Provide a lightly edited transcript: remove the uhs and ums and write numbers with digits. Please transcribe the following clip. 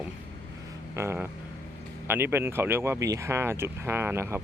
อันนี้เป็นเขาเรียกว่า B 5.5 นะครับ